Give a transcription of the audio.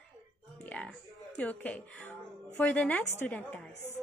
Yeah. Okay. For the next student, guys.